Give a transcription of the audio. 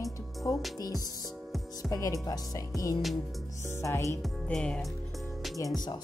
To poke this spaghetti pasta inside the Bienn sauce.